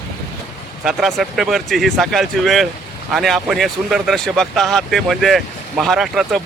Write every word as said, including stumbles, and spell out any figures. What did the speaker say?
सतरा सप्टेंबरची ही सकाळची वेळ आणि आपण हे सुंदर दृश्य बघता आहात, ते म्हणजे महाराष्ट्राचं.